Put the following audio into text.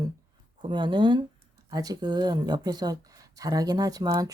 보면은 아직은 옆에서 자라긴 하지만.